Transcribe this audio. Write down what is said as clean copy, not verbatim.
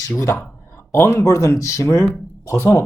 지우다. Unburden, 짐을 벗어놓다.